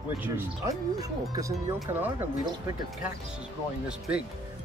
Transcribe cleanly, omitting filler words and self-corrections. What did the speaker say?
Which is unusual because in the Okanagan we don't think of cactuses growing this big.